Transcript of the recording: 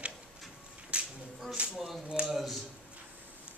And the first one was